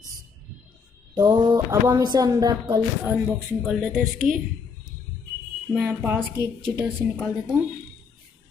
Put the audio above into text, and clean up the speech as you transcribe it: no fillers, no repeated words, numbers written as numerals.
तो अब हम इसे अनबॉक्सिंग कर लेते हैं इसकी। मैं पास की एक चिटर से निकाल देता हूँ।